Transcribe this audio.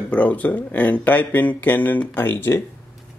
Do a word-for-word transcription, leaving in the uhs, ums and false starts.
Browser and type in Canon I J.